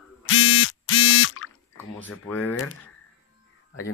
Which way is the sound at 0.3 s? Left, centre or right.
Left.